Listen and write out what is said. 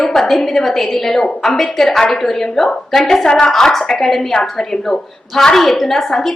18వ తేదీలలో అంబేద్కర్ ఆడిటోరియంలో Ghantasala arts academy ఆధ్వర్యంలో భారీ ఎత్తున సంగీత